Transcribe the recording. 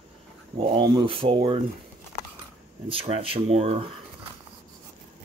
We'll all move forward and scratch some more.